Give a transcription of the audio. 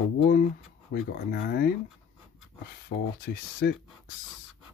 1, we got a 9, a 46.